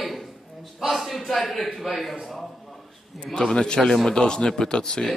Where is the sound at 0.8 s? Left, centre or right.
Centre.